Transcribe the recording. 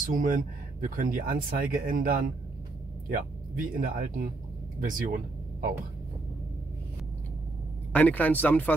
Zoomen, wir können die Anzeige ändern. Ja, wie in der alten Version auch. Eine kleine Zusammenfassung.